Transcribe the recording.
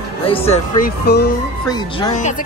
They said free food, free drink.